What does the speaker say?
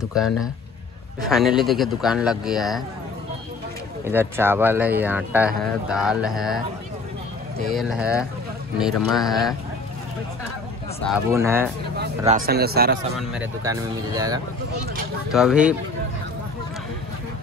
दुकान है। फाइनली देखिए दुकान लग गया है। इधर चावल है, ये आटा है, दाल है, तेल है, निरमा है, साबुन है, राशन का सारा सामान मेरे दुकान में मिल जाएगा। तो अभी।